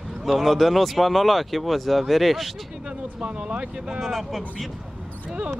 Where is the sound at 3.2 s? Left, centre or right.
Right.